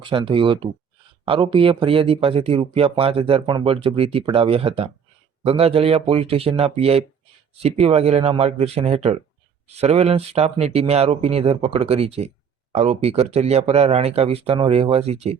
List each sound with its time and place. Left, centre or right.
0.0 s speech: centre